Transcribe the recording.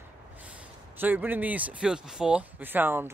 So we've been in these fields before. We found